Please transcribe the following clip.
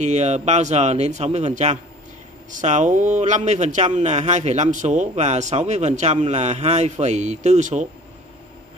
Thì bao giờ đến 60%? 50% là 2,5 số và 60% là 2,4 số.